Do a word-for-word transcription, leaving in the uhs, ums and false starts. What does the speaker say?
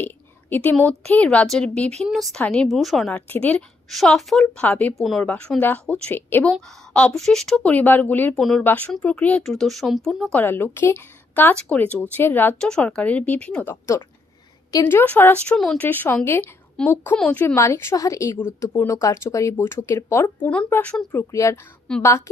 ইতিমধ্যেই রাজ্যের বিভিন্ন স্থানে ব্রু শরণার্থীদের সফলভাবে পুনর্বাসন দেওয়া হচ্ছে এবং অবশিষ্ট পরিবারগুলির পুনর্বাসন প্রক্রিয়া দ্রুত সম্পূর্ণ করার লক্ষ্যে কাজ করে চলছে রাজ্য সরকারের বিভিন্ন দপ্তর। কেন্দ্রীয় স্বরাষ্ট্রমন্ত্রীর সঙ্গে মুখ্যমন্ত্রী মানিক সাহার এই গুরুত্বপূর্ণ কার্যকারী বৈঠকের পর পুনর্বাসন প্রক্রিয়ার বাকি।